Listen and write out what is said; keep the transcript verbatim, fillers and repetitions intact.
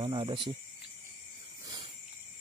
Ada sih.